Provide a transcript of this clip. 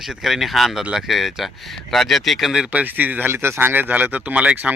शेतकऱ्यांनी हा अंदाज लक्षात घ्यायचा. राज्यात एकंदरीत परिस्थिती झाली तर सांगायचं झालं तर तुम्हाला एक सांगू.